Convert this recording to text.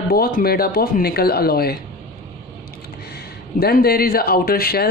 Both made up of nickel alloy. Then there is the outer shell.